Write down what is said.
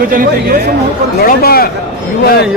ಜನತೆಗೆ ನೊಳಂಬ ಯುವ.